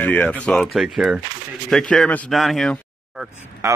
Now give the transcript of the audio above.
So take care. Take care, Mr. Donahue. Out.